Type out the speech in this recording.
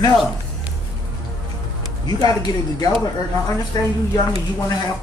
No. You got to get it together, Eric. I understand you young and you want to have